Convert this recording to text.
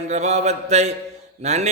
என்ற பாவத்தை நன்னி.